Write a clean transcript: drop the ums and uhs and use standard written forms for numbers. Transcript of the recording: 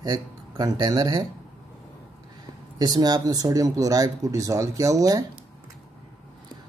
एक कंटेनर है, इसमें आपने सोडियम क्लोराइड को डिसॉल्व किया हुआ है।